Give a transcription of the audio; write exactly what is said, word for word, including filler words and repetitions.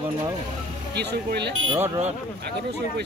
নোৱাৰোঁ। কি চুৰ কৰিলে? ৰদ ৰদ। আগতো চুৰ কৰিছে।